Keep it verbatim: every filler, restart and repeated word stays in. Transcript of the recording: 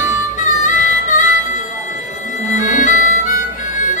(no speech)